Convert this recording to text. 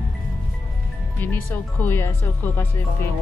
Ini Sogo ya, Sogo KCP.